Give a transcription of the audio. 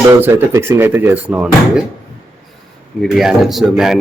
Doors అయితే fixing అయితే చేస్తున్నాం అండి. వీటి హ్యాండిల్స్.